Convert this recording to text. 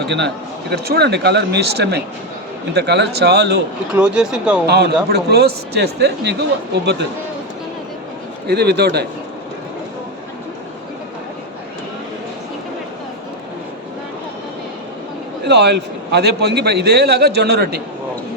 ఓకేనా? ఇక్కడ చూడండి, కలర్ మీ ఇష్టమే, ఇంత కలర్ చాలు. క్లోజ్ చేసి ఇంకా అవును, ఇప్పుడు క్లోజ్ చేస్తే మీకు ఉబ్బుతుంది. ఇది వితౌట్ ఆయిల్. ఇది ఆయిల్ ఫ్రీ. అదే పొంగి ఇదేలాగా జొన్న రొట్టి.